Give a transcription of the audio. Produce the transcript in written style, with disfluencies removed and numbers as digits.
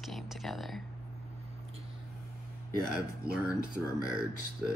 Game together. Yeah, I've learned through our marriage that